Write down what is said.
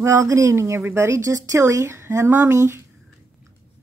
Well, good evening, everybody. Just Tilly and Mommy.